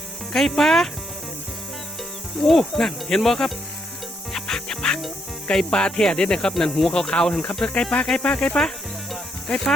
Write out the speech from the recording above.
ไก่ปลา โอ้นั่นเห็นบ่ครับ อย่าปากอย่าปากไก่ปลาแท้เด้นะครับนั่นหัวขาวๆนั่นครับไก่ปลาไก่ปลาไก่ปลา ไก่ปลา